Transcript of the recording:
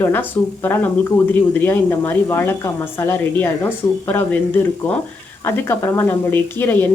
சூப்பராக நம்மளுக்கு உதிரி உதிரியாக இந்த மாதிரி வாழைக்காய் மசாலா ரெடி ஆகிடும். சூப்பராக வெந்து இருக்கும். அதுக்கப்புறமா நம்மளுடைய கீரை.